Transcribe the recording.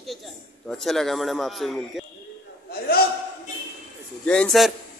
तो अच्छा लगा मैडम आपसे भी मिलके। जय हिंद सर।